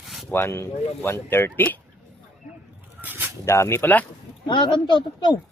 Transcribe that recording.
130. Dami pala. Ah, tanto, tanto.